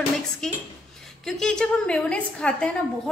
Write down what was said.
Mix की, क्योंकि जब हम मेयोनेज़ खाते हैं ना बहुत।